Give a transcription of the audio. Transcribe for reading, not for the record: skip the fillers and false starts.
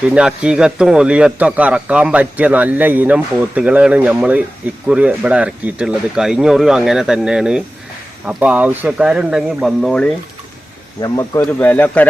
പിന്നെ അക്കീകത്തും ഒലിയത്തും ഒക്കെ ഇറക്കാൻ പറ്റിയ നല്ല ഇനം പോത്തുകളാണ് നമ്മൾ ഇക്കുറി ഇവിടെ ഇറക്കിയിട്ടുള്ളത്. കഴിഞ്ഞ അങ്ങനെ തന്നെയാണ്. അപ്പോൾ ആവശ്യക്കാരുണ്ടെങ്കിൽ വന്നോളി. ഞമ്മക്കൊരു വില ഒക്കെ.